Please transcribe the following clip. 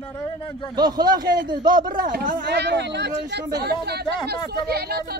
با خدا خیلی دل با بره. 10 مرتبه.